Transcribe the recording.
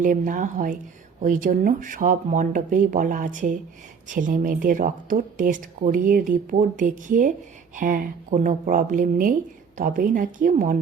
না হয়। ওই জন্য সব মণ্ডপেই বলা আছে, ছেলে মেয়েদের রক্ত টেস্ট করিয়ে রিপোর্ট দেখিয়ে হ্যাঁ কোনো প্রবলেম নেই, তবেই নাকি।